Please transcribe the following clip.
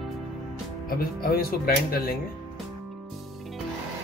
अब इसको ग्राइंड कर लेंगे।